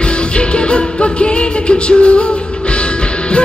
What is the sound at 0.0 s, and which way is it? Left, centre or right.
Music, left.